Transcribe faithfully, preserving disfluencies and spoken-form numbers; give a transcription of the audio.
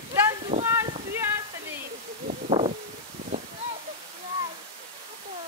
Там два спрятались.